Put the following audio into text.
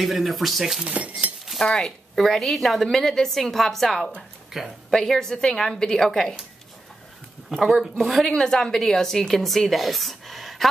Leave it in there for 6 minutes. All right, ready? Now the minute this thing pops out. Okay. But here's the thing, I'm video, okay. We're putting this on video so you can see this. How